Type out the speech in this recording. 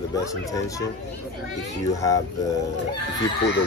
The best intention. If you put the